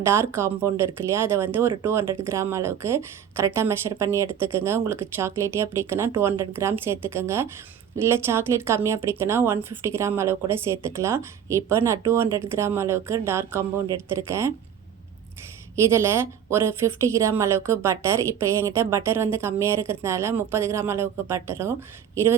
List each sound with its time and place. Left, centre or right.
0.0 s speech: centre
15.7 s speech: centre